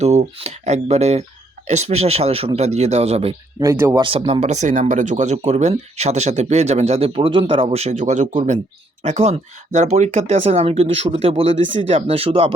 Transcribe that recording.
তো একবারে স্পেশাল সাজেশনটা দিয়ে দেওয়া যাবে। এই যে হোয়াটসঅ্যাপ নাম্বার আছে, এই নাম্বারে যোগাযোগ করবেন, সাথে সাথে পেয়ে যাবেন। যাদের প্রয়োজন তারা অবশ্যই যোগাযোগ করবেন। এখন যারা পরীক্ষার্থী আছেন, আমি কিন্তু শুরুতে বলে দিচ্ছি যে আপনার শুধু।